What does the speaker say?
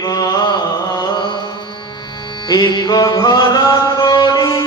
ଏକ ଘର ତୋଳି।